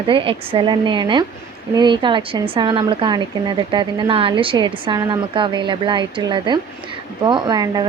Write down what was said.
XL തന്നെയാണ്. ഇനി ഈ കളക്ഷൻസാണ് നമ്മൾ കാണിക്കുന്നത് കേട്ടോ. അതിന്റെ 4 ഷെയ്ഡ്സാണ് നമുക്ക് അവൈലബിൾ ആയിട്ടുള്ളത്. അപ്പോൾ വേണ്ടവർ.